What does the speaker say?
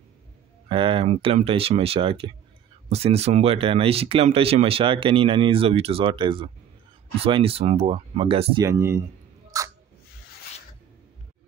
Kila mtu aishi maisha yake. Msinisumbue tena. Ishi, kila mtu aishi maisha yake, nini na nini, hizo vitu zote hizo. Msiwahi nisumbua, magasia nyinyi.